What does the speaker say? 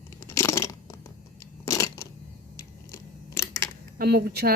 Amma bıçağı.